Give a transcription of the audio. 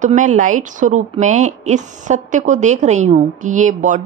तो मैं लाइट स्वरूप में इस सत्य को देख रही हूँ कि ये बॉडी।